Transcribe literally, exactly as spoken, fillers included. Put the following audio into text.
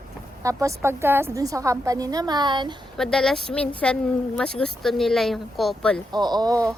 Tapos pagka dun sa company naman, Madalas minsan mas gusto nila yung couple. Oo.